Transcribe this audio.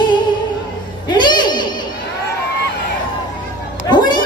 Ready?